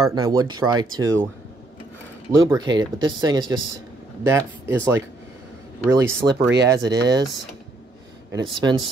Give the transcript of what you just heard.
And I would try to lubricate it, but this thing is just, that is like really slippery as it is, and it spins.